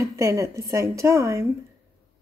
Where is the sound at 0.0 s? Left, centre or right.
Centre.